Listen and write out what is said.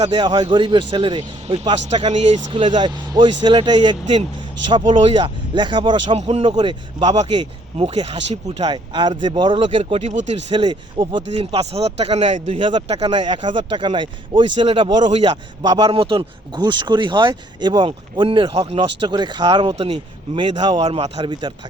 দেওয়া হয় গরিবের ছেলেরে, ওই 5 টাকা নিয়ে স্কুলে যায়, ওই ছেলেটাই একদিন সফল হইয়া লেখাপড়া সম্পূর্ণ করে বাবাকে মুখে হাসি ফুটায়। আর যে বড় লোকের কোটিপতির ছেলে, ও প্রতিদিন 5,000 টাকা নেয়, 2,000 টাকা নেয়, 1,000 টাকা নেয়, ওই ছেলেটা বড় হইয়া বাবার মতন ঘুষখড়ি হয় এবং অন্যের হক নষ্ট করে খাওয়ার মতনই মেধাও আর মাথার ভিতর থাকে।